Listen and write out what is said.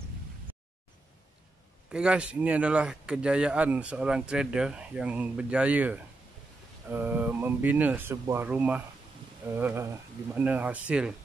Okay guys, ini adalah kejayaan seorang trader yang berjaya membina sebuah rumah di mana hasil.